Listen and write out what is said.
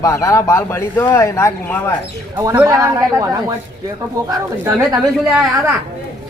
બાધાના બાલ બળી જો એ ના ગુમાવાય. શું લેવાનું કહેતા હતા? તમે શું લેવા આવ્યા હતા?